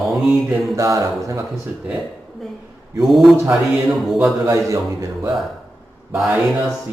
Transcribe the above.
0이 된다라고 생각했을 때 네. 요 자리에는 뭐가 들어가야지 0이 되는 거야? 마이너스.